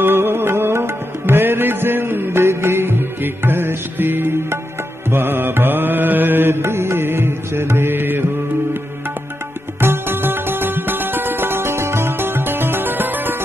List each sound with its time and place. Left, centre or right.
0.0 s music: right
9.8 s music: right